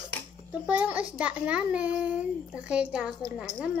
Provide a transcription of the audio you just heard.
Ito po yung isda namin. Pakita ko na naman.